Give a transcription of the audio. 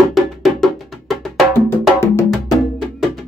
(no speech)